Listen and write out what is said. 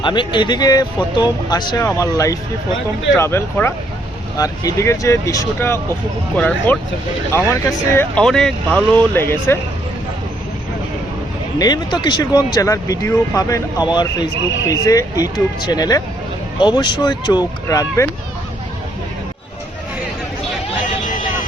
আমি এদিকে প্রথম আসা, আমার লাইফে প্রথম ট্রাভেল করা, আর এদিকের যে দৃশ্যটা উপভোগ করার পর আমার কাছে অনেক ভালো লেগেছে। নিয়মিত কিশোরগঞ্জ জেলার ভিডিও পাবেন আমার ফেসবুক পেজে, ইউটিউব চ্যানেলে, অবশ্যই চোখ রাখবেন।